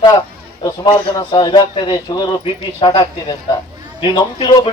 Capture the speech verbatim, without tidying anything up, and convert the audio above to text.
ಸುಮಾರು ಜನ ಸಹ ಇದಾಗ್ತಾ ಇದೆ, sugar, B P start ಆಗ್ತಿದೆ ಅಂತ. ನೀವು ನಂಬ್ತಿರೋ.